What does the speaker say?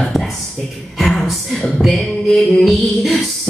A plastic house, a bended knee.